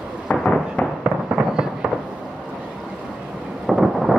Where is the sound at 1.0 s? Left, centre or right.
Centre.